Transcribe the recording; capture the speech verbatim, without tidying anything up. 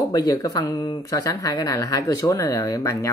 Bây giờ cái phân so sánh hai cái này là hai cơ số này là bằng nhau.